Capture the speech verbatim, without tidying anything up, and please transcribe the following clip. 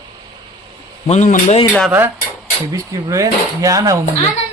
म्हणून म्हणलं हिला आता हे बिस्किट हे आणावं म्हणलं.